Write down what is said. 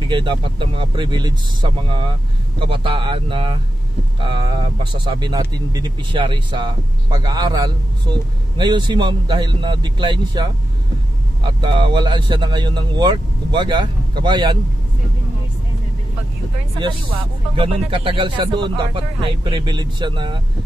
Nagbibigay dapat ng mga privilege sa mga kabataan na masasabi natin beneficiary sa pag-aaral. So ngayon si ma'am, dahil na decline siya at walaan siya na ngayon ng work, kumbaga, kabayan. 7 years and Mag-U-turn sa Yes, kaliwa upang ganun katagal siya doon, dapat may privilege siya na.